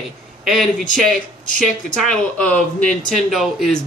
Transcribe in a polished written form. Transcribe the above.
And if you check the title of Nintendo is